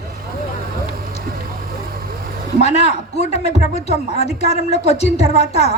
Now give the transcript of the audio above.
మన కూటమి ప్రభుత్వం అధికారంలోకి వచ్చిన తర్వాత.